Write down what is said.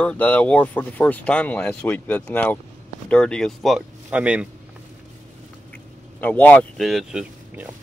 That I wore for the first time last week that's now dirty as fuck. I mean, I washed it, it's just, you know.